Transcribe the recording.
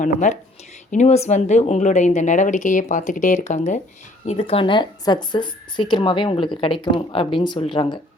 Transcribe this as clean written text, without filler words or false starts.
ஹனுமர். Universe வந்து உங்களோட இந்த நடவடிக்கையை பார்த்துக்கிட்டே இருக்காங்க. இதுக்கான சக்ஸஸ் சீக்கிரமாகவே உங்களுக்கு கிடைக்கும் அப்படின்னு சொல்கிறாங்க.